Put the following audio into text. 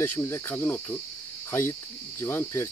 Birleşiminde kadın otu, hayıt, civan.